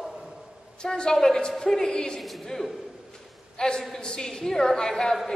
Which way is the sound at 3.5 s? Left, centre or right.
Centre.